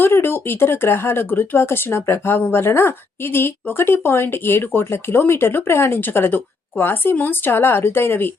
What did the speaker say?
సూర్యుడు, ఇతర గ్రహాల గురుత్వాకర్షణ ప్రభావం వలన ఇది 1.7 కోట్ల కిలోమీటర్లు ప్రయాణించగలదు. క్వాసీ మూన్స్ చాలా అరుదైనవి.